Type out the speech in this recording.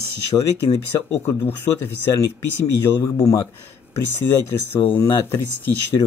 Человек и написал около 200 официальных писем и деловых бумаг. Председательствовал на 34